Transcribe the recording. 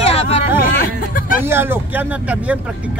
Oye, a los que andan también practicando.